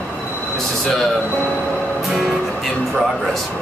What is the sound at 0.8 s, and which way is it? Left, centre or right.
Speech, centre.